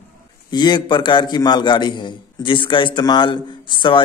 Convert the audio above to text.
ये एक प्रकार की मालगाड़ी है जिसका इस्तेमाल सवारी।